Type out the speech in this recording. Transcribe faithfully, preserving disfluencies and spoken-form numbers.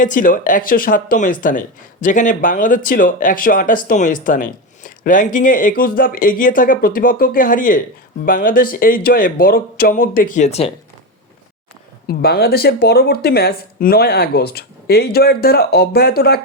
ছিল একশো সাততম স্থানে, যেখানে বাংলাদেশ ছিল একশো আঠাশতম স্থানে। র্যাঙ্কিংয়ে একুশ ধাপ এগিয়ে থাকা প্রতিপক্ষকে হারিয়ে বাংলাদেশ এই জয়ে বড় চমক দেখিয়েছে। বাংলাদেশের পরবর্তী ম্যাচ নয় আগস্ট। এই জয়ের ধারা অব্যাহত রাখতে।